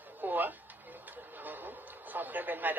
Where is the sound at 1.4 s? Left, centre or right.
Right.